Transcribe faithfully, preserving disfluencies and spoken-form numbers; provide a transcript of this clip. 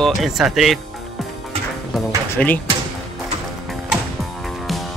En Sastre. Con Feli.